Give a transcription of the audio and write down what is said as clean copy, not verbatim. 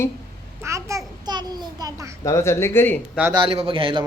दादा चालले घरी. दादा आले बाबा घ्यायला.